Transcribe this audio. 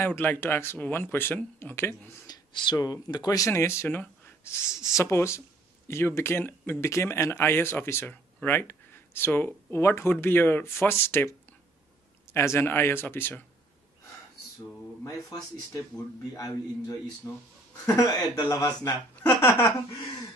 I would like to ask one question, okay? Yes. So the question is, suppose you became an IAS officer, right? So what would be your first step as an IAS officer? So my first step would be I will enjoy snow at the LBSNAA.